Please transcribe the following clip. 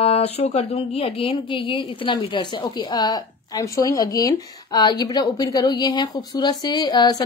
Show कर दूंगी again कि ये इतना मीटर्स है। Okay, I am showing again. ये बेटा ओपन करो, ये हैं खूबसूरत से।